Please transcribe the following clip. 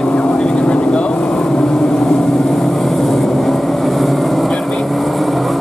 Here we're gonna get ready to go. Good to me.